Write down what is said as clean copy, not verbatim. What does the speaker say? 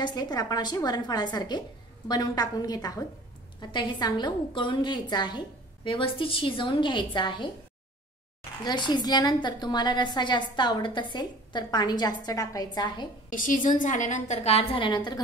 असले तर आपण असे वरणफळासारखे बनवून टाकून घेत आहोत. आता हे चांगलं उकळून घ्यायचं आहे, व्यवस्थित शिजवून घ्यायचं आहे. जर शिजल्यानंतर तुम्हाला रस्सा जास्त आवडत असेल तर पाणी जास्त टाकायचं आहे. शिजून झाल्यानंतर, गार झाल्यानंतर.